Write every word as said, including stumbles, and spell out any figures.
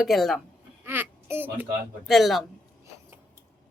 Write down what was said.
వెళ్దాం. వెళ్దాం.